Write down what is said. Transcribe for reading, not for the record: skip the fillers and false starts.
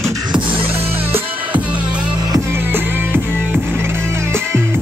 (no speech)